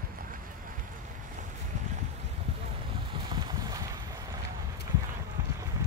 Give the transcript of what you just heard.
(no speech)